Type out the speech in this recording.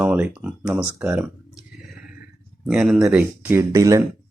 അലൈക്കും, നമസ്കാരം. ഞാനിന്നൊരു കിടിലൻ